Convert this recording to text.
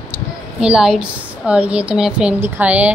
ये लाइट्स और ये तो मैंने फ्रेम दिखाया है।